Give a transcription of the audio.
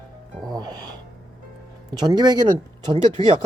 전기매개는 전기가 되게 약한.